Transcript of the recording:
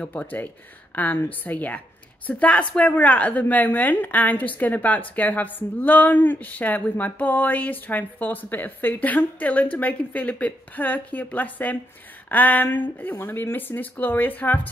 Your body. So yeah. So that's where we're at at the moment. I'm just about to go have some lunch with my boys, try and force a bit of food down Dylan to make him feel a bit perkier, bless him. I didn't want to be missing this glorious half.